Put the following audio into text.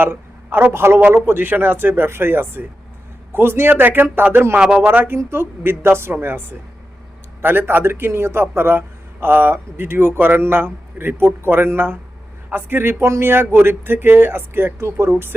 আরও ভালো ভালো পজিশনে আছে, ব্যবসায়ী আছে। খোঁজ নিয়ে দেখেন তাদের মা বাবারা কিন্তু বৃদ্ধাশ্রমে আছে। তাহলে তাদেরকে নিয়ে তো আপনারা ভিডিও করেন না, রিপোর্ট করেন না। আজকে রিপন মিয়া গরিব থেকে আজকে একটু উপরে উঠছে।